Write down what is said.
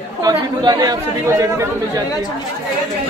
काफ़ी दुकानें आप सभी को देखने को मिल जाती है।